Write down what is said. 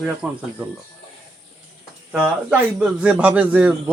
50 জন লোক। তা যাই যেভাবে যে।